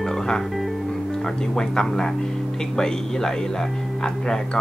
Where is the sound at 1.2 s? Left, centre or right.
Centre.